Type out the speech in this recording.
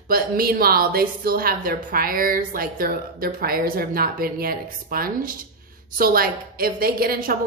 But meanwhile, they still have their priors, like their priors have not been yet expunged. So like if they get in trouble